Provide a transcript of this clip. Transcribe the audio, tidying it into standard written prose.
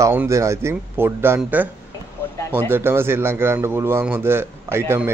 Sound දෙනවා. ඉතින් පොඩ්ඩන්ට හොඳටම සෙල්ලම් කරන්න පුළුවන් හොඳ අයිටම්.